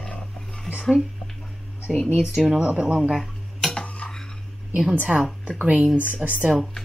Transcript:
You see? See, it needs doing a little bit longer. You can tell the grains are still